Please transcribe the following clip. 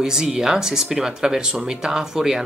Poesia si esprime attraverso metafore e